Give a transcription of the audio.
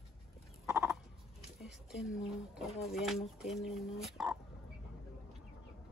Este no, todavía no tiene nada.